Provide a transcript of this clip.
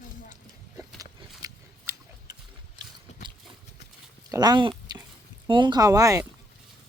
กำลัง หุงข้าวไว้